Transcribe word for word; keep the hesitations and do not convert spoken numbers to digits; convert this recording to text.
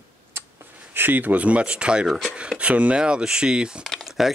Sheath was much tighter. So now the sheath